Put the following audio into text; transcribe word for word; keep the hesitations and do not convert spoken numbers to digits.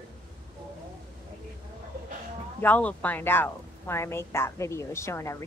Y'all will find out when I make that video showing everything.